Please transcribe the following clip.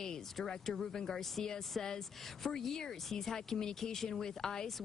Director Ruben Garcia says for years he's had communication with ICE.